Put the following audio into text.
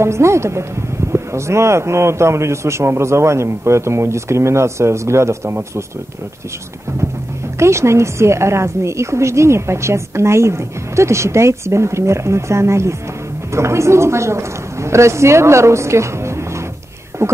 Там знают об этом? Знают, но там люди с высшим образованием, поэтому дискриминация взглядов там отсутствует практически. Конечно, они все разные, их убеждения подчас наивны. Кто-то считает себя, например, националистом. Поясните, пожалуйста. Россия для русских.